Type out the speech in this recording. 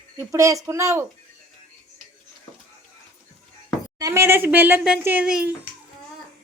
ఇప్పుడు వేసుకున్నావు. మీద బెల్లం దంచేది.